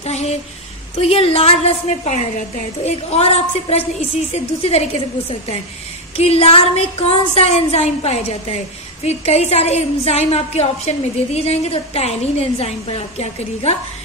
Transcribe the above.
है। तो ये लार रस में पाया जाता है। तो एक और आपसे प्रश्न इसी से दूसरी तरीके से पूछ सकता है कि लार में कौन सा एंजाइम पाया जाता है। फिर कई सारे एंजाइम आपके ऑप्शन में दे दिए जाएंगे, तो टायलिन एंजाइम पर आप क्या करिएगा,